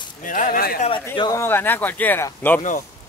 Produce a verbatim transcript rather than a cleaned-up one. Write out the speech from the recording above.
Mira, a ver si está batido. Yo como gané a cualquiera. No. No.